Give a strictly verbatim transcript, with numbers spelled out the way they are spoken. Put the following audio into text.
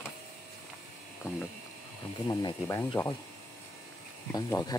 Còn được không, cái mâm này thì bán rồi, bán rồi khách.